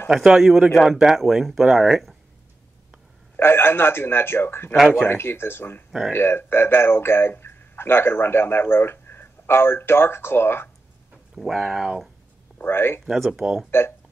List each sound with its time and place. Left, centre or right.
0.1 s speech: centre
3.3 s a man's voice: left
4.7 s speech: centre
5.0 s a man's voice: left
5.9 s speech: centre
6.1 s a man's voice: left
11.3 s speech: centre
12.6 s a man's voice: left
13.0 s speech: centre
13.7 s a man's voice: left